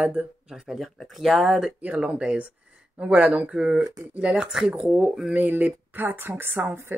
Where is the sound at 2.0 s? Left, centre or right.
Centre.